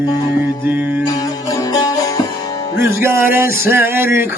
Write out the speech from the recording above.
Rüzgar eser.